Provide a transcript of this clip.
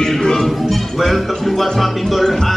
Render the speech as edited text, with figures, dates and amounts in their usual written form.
Welcome to our tropical.